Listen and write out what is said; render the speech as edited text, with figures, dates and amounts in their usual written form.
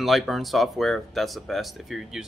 Lightburn software, that's the best if you're using.